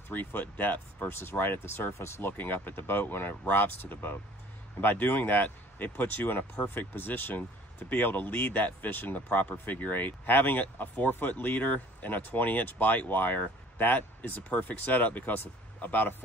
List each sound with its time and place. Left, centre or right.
0.1 s speech: left
2.0 s speech: left
2.2 s speech: left